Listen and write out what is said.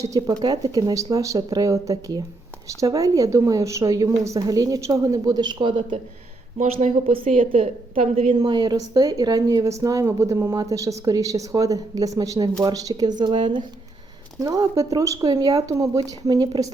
Ті пакетики знайшла ще три отакі. Щавель, я думаю, що йому взагалі нічого не буде шкодити. Можна його посіяти там, де він має рости, і ранньою весною ми будемо мати ще скоріші сходи для смачних борщиків зелених. Ну, а петрушку і м'яту, мабуть, мені.